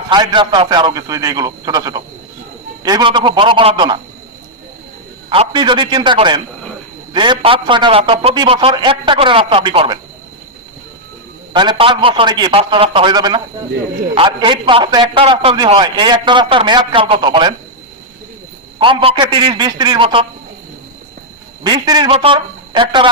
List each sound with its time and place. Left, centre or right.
0.1 s a man's voice: centre
5.3 s a man's voice: right
11.5 s a man's voice: centre
18.8 s a man's voice: right
21.6 s a man's voice: centre